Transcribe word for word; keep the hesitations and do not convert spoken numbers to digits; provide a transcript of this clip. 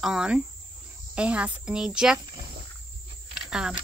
On. It has an eject um,